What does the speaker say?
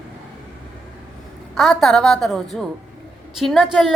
ఆ తర్వాత రోజు చిన్న చెల్లె.